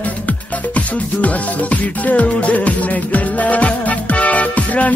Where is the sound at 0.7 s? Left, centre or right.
Left.